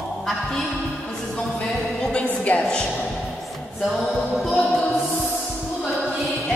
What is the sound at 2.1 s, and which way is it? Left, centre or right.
Music, centre.